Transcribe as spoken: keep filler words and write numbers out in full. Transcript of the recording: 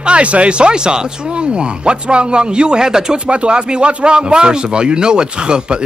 I say soy sauce. What's wrong, Wong? What's wrong, Wong? You had the chutzpah to ask me what's wrong, Wong. Well, first of all, you know what's chutzpah.